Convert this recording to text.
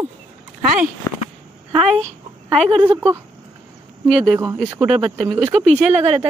हाय हाय हाय कर दो सबको। ये देखो स्कूटर बदतमीज, इसको पीछे लगा रहता है।